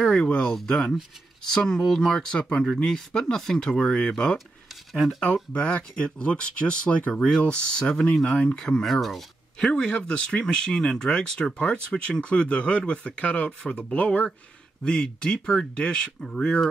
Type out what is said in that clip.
Very well done. Some mold marks up underneath, but nothing to worry about. And out back, it looks just like a real 79 Camaro. Here we have the Street Machine and Dragster parts, which include the hood with the cutout for the blower, the deeper dish rear